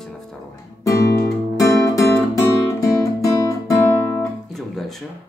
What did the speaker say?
На вторую. Идем дальше.